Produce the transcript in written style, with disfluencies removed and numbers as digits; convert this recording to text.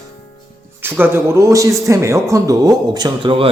추가적으로 시스템 에어컨도 옵션 들어가